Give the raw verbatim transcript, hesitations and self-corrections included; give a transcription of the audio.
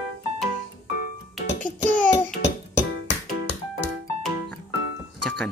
Kecil. Pecahkan.